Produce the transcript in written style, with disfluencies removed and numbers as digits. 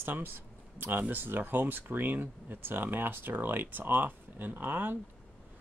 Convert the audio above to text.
This is our home screen. It's master lights off and on.